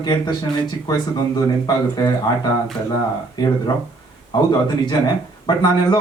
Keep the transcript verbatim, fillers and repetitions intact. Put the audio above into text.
ಕೇಳಿದ ತಕ್ಷಣ ಚಿಕ್ಕ ವಯಸ್ಸದೊಂದು ನೆನಪಾಗುತ್ತೆ ಆಟ ಅಂತೆಲ್ಲ ಹೇಳಿದ್ರು. ಹೌದು, ಅದು ನಿಜನೇ. ಬಟ್ ನಾನೆಲ್ಲೋ.